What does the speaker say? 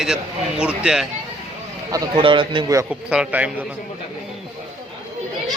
याच्यात मूर्ती आहे. आता थोड्या वेळात निघूया, खूप सारा टाइम झाला.